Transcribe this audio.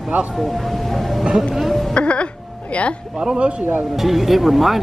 Mouthful. Yeah. Well, I don't know if she has it. It reminded.